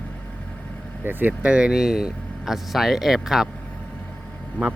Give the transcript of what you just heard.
แต่เสียเต้ยนี่อาศัยแอบขับ มา